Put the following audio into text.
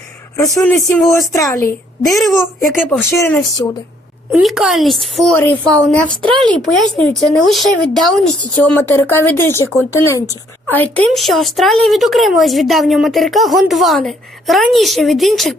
Рослинний символ Австралії – дерево, яке поширене всюди. Унікальність флори і фауни Австралії пояснюється не лише віддаленістю цього материка від інших континентів, а й тим, що Австралія відокремилась від давнього материка Гондвани раніше від інших.